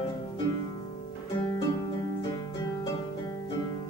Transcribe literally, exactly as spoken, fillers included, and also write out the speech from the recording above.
(no speech)